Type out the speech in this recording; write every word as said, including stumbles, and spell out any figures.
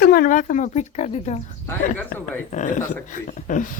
મને વાતમાં ફિટ કરી દીધો. હા, એ કરશું ભાઈ, યથાશક્તિ.